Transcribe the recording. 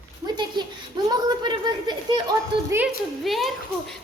Ми такі, ми могли перебігти отуди, тут вверху.